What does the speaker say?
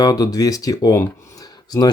до 200 Ом. Значить,